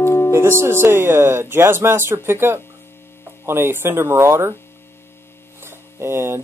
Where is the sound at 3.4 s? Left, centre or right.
Right.